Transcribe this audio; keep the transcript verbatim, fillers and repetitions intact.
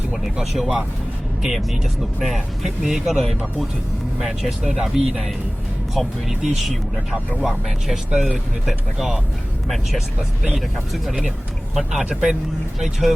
ซึ่งวันนี้ก็เชื่อว่าเกมนี้จะสนุกแน่ คลิปนี้ก็เลยมาพูดถึงแมนเชสเตอร์ดาร์บี้ใน Community Shield นะครับ ระหว่างแมนเชสเตอร์ยูไนเต็ดและก็แมนเชสเตอร์ซิตี้นะครับ ซึ่งอันนี้เนี่ยมันอาจจะเป็นในเชิง